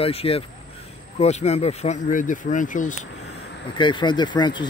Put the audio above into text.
Driveshaft, cross member, front and rear differentials. Okay, front differentials.